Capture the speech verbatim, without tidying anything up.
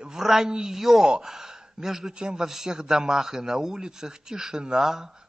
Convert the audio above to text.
Вранье! Между тем во всех домах и на улицах тишина.